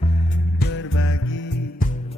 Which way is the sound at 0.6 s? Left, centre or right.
Left.